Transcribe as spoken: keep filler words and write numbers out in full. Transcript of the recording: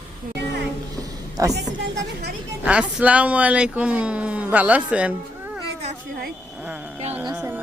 আসসালামু আলাইকুম, ভালো আছেন? কেমন আছেন?